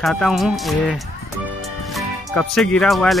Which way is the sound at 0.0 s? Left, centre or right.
Centre.